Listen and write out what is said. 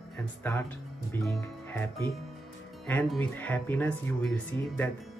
And start being happy. And with happiness you will see that